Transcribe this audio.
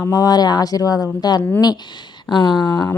అమ్మవారి ఆశీర్వాదం ఉంటే అన్నీ.